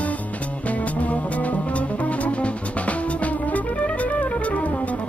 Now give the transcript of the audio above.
(no speech)